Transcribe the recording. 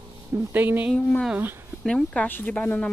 Não tem nenhum cacho de banana.